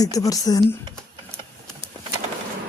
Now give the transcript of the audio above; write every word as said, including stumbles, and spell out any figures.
দেখতে পাচ্ছেন।